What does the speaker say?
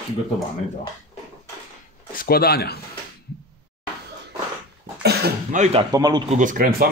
Przygotowany do składania. No i tak, pomalutku go skręcam.